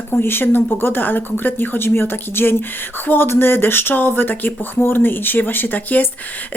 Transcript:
Taką jesienną pogodę, ale konkretnie chodzi mi o taki dzień chłodny, deszczowy, taki pochmurny i dzisiaj właśnie tak jest.